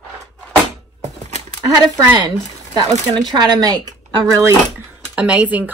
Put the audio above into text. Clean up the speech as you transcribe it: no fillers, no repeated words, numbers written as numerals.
I had a friend that was going to try to make a really amazing